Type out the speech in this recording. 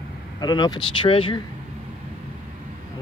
I don't know if it's treasure.